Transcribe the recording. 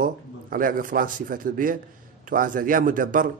ئەڵێ ئەگە فڵان صفەت بێ تۆ ئازاد، یا مدبر.